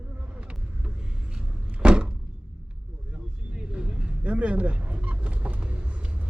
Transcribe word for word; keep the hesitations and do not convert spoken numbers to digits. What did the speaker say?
Emre Emre.